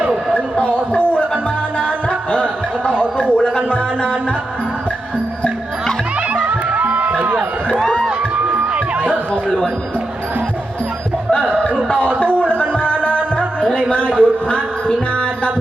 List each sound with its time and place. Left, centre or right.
0.6 s a sound: left
2.3 s music: left
6.3 s music: right
9.3 s music: left
11.9 s music: left